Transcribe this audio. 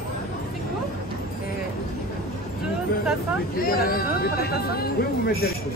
Deux tassins. Deux pour la tassa. Oui, vous mettez.